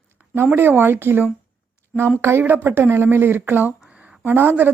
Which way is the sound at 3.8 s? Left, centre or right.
Centre.